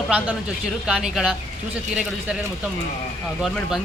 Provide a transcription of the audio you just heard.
ప్రాంతాల నుంచి వచ్చారు. కానీ ఇక్కడ చూసే తీరే ఇక్కడ చూస్తారు కదా, మొత్తం గవర్నమెంట్ బంద్.